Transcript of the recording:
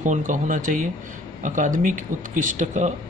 का होना चाहिए। अकादमिक उत्कृष्टता।